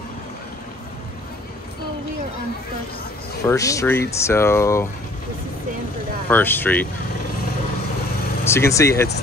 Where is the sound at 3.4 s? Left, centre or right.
Centre.